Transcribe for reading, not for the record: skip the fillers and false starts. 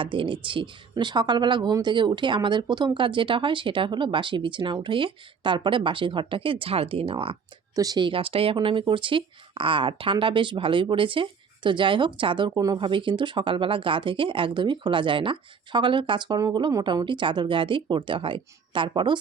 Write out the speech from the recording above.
দিয়ে নিচ্ছি। মানে সকালবেলা ঘুম থেকে উঠে আমাদের প্রথম কাজ যেটা হয় সেটা হলো বাসি বিছানা উঠিয়ে তারপরে বাসি ঘরটাকে ঝাড় দিয়ে নেওয়া। তো সেই কাজটাই এখন আমি করছি। আর ঠান্ডা বেশ ভালোই পড়েছে। তো যাই হোক, চাদর কোনোভাবেই কিন্তু সকালবেলা গা থেকে একদমই খোলা যায় না। সকালের কাজকর্মগুলো মোটামুটি চাদর গা দিয়েই করতে হয়। তারপরও।